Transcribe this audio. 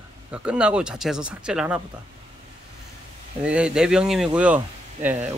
그러니까 끝나고 자체에서 삭제를 하나 보다. 네, 내비 형님이고요. 예.